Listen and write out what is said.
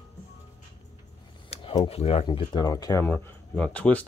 Hopefully I can get that on camera. You're going to twist.